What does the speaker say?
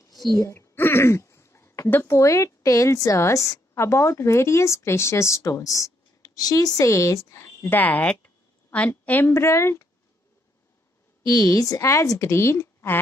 Here, the poet tells us about various precious stones. She says that an emerald is as green.